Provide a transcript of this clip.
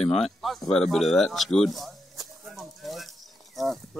Mate, I've had a bit of that. It's good.